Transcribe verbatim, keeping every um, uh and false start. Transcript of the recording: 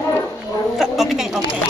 OK OK。